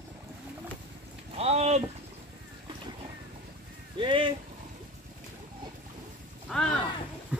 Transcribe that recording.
3 4 5.